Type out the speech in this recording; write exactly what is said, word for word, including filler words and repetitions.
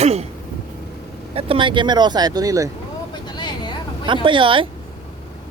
เอ๊ะทำไมแกไม่รอใส่ตัวนี้เลย โอ้ไปตะแล่เนี่ย ทำไปเหรอ